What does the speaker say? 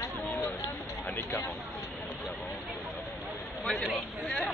Civile, années 40.